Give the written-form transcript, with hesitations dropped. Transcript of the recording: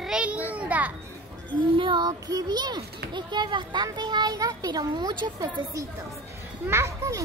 Re linda. Lo que bien es que hay bastantes algas, pero muchos pececitos. Más.